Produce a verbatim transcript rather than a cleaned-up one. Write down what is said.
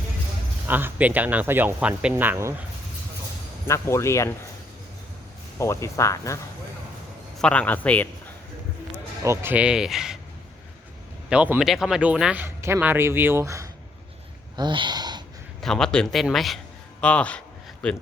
อ่ะ เปลี่ยนจากหนังสยองขวัญเป็นหนัง นักโบเรียน ประวัติศาสตร์นะ ฝรั่งเศส โอเค แต่ว่าผมไม่ได้เข้ามาดูนะ แค่มารีวิวเฮ้ยถามว่าตื่นเต้นไหม ก็ตื่น